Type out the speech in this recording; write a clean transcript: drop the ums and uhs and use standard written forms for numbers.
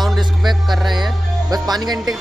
Risk पे कर रहे हैं। बस पानी का इंटेक।